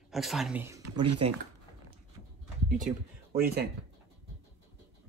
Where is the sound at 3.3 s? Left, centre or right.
Right.